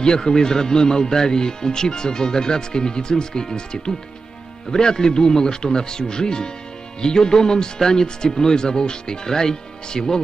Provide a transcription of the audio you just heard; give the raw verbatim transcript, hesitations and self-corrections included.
Ехала из родной Молдавии учиться в Волгоградский медицинский институт, вряд ли думала, что на всю жизнь ее домом станет степной Заволжский край, село.